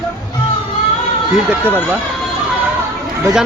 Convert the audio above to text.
ভিড় দেখতে পারবা। বেজান।